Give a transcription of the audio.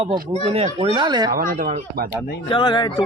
ભૂ કોને કોઈ ના લે. ખાવાને તમારું બાધા નહીં ને. ચલો ગાઈસ.